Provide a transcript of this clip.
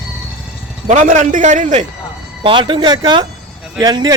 ഇവിടെ വന്ന രണ്ട് കാര്യമുണ്ടേ, പാട്ടും കേൾക്കാം, എണ്ണ.